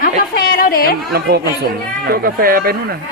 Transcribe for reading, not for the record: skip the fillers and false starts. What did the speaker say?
เอากาแฟแล้วเด็ น้ำโคกน้ำส้ม ตัวกาแฟไปนู่นน่ะ